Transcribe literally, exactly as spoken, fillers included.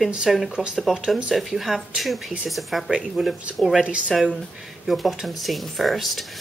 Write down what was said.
Been sewn across the bottom, so if you have two pieces of fabric, you will have already sewn your bottom seam first.